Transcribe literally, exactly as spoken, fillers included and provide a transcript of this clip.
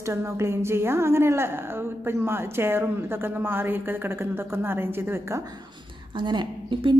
ഒന്ന് ക്ലീൻ ചെയ്യുക, അങ്ങനെയുള്ള ഇപ്പം ചെയറും ഇതൊക്കെ ഒന്ന് മാറിയൊക്കെ കിടക്കുന്നതൊക്കെ ഒന്ന് അറേഞ്ച് ചെയ്ത് വെക്കുക. അങ്ങനെ പിന്നെ.